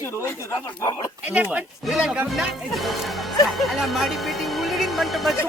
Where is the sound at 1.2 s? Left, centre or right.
Centre.